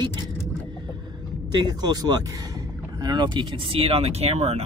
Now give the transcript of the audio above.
Take a close look. I don't know if you can see it on the camera or not.